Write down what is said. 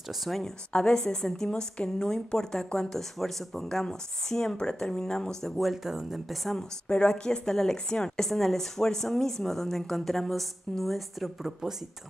Sueños. A veces sentimos que no importa cuánto esfuerzo pongamos, siempre terminamos de vuelta donde empezamos. Pero aquí está la lección, es en el esfuerzo mismo donde encontramos nuestro propósito.